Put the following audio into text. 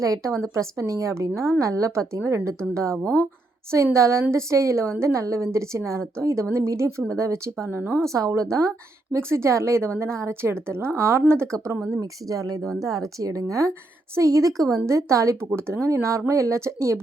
லைட்டாக வந்து ப்ரெஸ் பண்ணிங்க அப்படின்னா நல்லா பார்த்திங்கன்னா ரெண்டு துண்டாகும். ஸோ இந்த அந்த ஸ்டேஜில் வந்து நல்லா வெந்துருச்சுன்னு அர்த்தம். இதை வந்து மீடியம் ஃப்ளேமில் தான் வச்சு பண்ணணும். ஸோ அவ்வளோதான். மிக்ஸி ஜாரில் இதை வந்து நான் அரைச்சி எடுத்துடலாம். ஆறுனதுக்கப்புறம் வந்து மிக்ஸி ஜாரில் இதை வந்து அரைச்சி எடுங்க. ஸோ இதுக்கு வந்து தாளிப்பு கொடுத்துருங்க. நீ நார்மலாக எல்லா சட்னி எப்படி